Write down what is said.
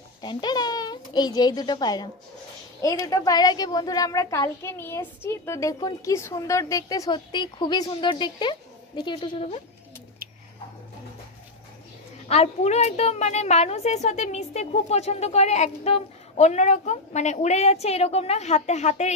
টানটানা, এই যে এই দুটো পায়রা, এই দুটো পায়রাকে বন্ধুরা আমরা কালকে নিয়ে এসেছি। তো দেখুন কি সুন্দর দেখতে, সত্যি খুবই সুন্দর দেখতে। দেখি একটু শুধু। আর পুরো একদম মানে মানুষের সাথে মিশতে খুব পছন্দ করে, একদম অন্যরকম, মানে উড়ে যাচ্ছে এরকম না, হাতের।